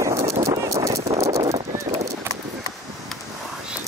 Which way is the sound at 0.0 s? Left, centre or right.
Right.